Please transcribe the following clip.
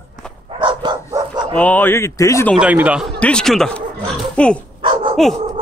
여기 돼지 농장입니다. 돼지 키운다. 오! 오!